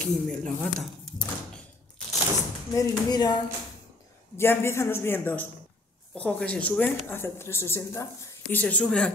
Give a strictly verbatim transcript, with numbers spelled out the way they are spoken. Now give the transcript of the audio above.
Aquí la gata. Meryl, mira. Ya empiezan los vientos. Ojo que se sube, hace trescientos sesenta y se sube aquí.